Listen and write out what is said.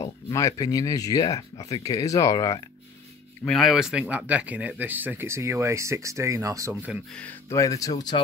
My opinion is, yeah, I think it is alright. I mean, I always think that deck in it, they think it's a UA16 or something. The way the two-tone